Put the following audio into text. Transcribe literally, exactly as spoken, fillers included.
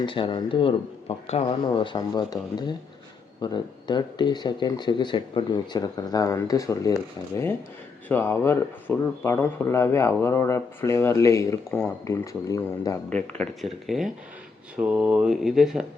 Sir வந்து ஒரு பக்காவான ஒரு சம்பவத்தை வந்து ஒரு தேர்ட்டி செகண்ட்ஸுக்கு செட் பண்ணி வச்சுருக்கிறதா வந்து சொல்லியிருக்காரு. ஸோ அவர் ஃபுல் படம் ஃபுல்லாகவே அவரோட ஃப்ளேவர்லேயே இருக்கும் அப்படின்னு சொல்லியும் வந்து அப்டேட் கிடச்சிருக்கு. ஸோ இது.